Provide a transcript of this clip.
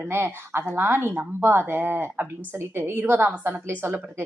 அதெல்லாம் நீ நம்பாத அப்படின்னு சொல்லிட்டு 20ஆம் வசனத்திலே சொல்லப்பட்டிருக்கு.